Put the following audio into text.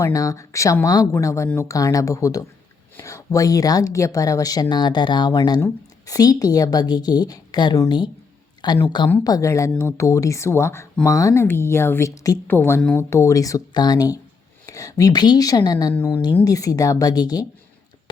ಕ್ಷಮಾಗುಣವನ್ನು ಕಾಣಬಹುದು. ವೈರಾಗ್ಯ ಪರವಶನಾದ ರಾವಣನು ಸೀತೆಯ ಬಗೆಗೆ ಕರುಣೆ, ಅನುಕಂಪಗಳನ್ನು ತೋರಿಸುವ ಮಾನವೀಯ ವ್ಯಕ್ತಿತ್ವವನ್ನು ತೋರಿಸುತ್ತಾನೆ. ವಿಭೀಷಣನನ್ನು ನಿಂದಿಸಿದ ಬಗೆಗೆ.